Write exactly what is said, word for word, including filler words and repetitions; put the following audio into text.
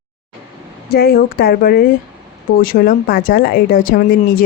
যাই হোক, তারপরে পৌঁছলাম পাঁচাল। এটা হচ্ছে আমাদের নিজের।